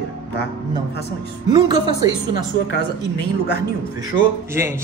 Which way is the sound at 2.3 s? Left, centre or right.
Left.